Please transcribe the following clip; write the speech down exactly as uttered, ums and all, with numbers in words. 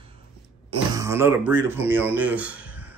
Another breeder put me on this.